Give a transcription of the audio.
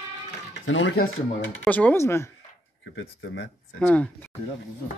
Sen onu keseceksin bakalım. Başka olmaz mı? Köpek tut hemen. Sen Ha. çek. Kuzu.